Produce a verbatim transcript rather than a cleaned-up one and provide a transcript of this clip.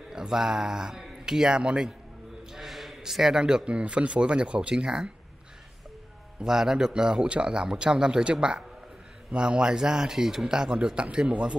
Và Kia Morning. Xe đang được phân phối và nhập khẩu chính hãng và đang được hỗ trợ giảm một trăm phần trăm thuế trước bạ. Và ngoài ra thì chúng ta còn được tặng thêm một gói phụ.